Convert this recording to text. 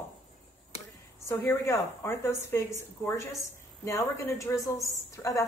So here we go. Aren't those figs gorgeous? Now we're going to drizzle about